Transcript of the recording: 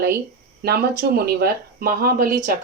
நமச்சு முனிவர், மகாபலி.